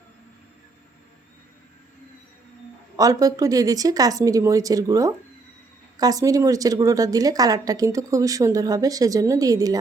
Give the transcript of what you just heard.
অল্প একটু দিয়ে দিচ্ছি কাশ্মীরি মরিচের গুঁড়ো। কাশ্মীরি মরিচের গুঁড়োটা দিলে কালারটা কিন্তু খুবই সুন্দর হবে, সেজন্য দিয়ে দিলাম।